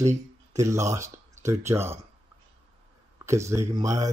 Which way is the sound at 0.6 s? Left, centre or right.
Centre.